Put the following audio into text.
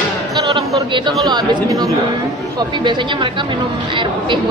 Kan orang Turki itu kalau habis minum kopi biasanya mereka minum air putih.